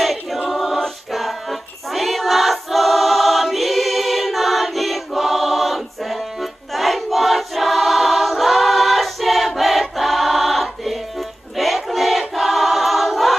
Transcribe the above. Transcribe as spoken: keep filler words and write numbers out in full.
Тюшка сіла собі на віконце та й почала щебетати, викликала.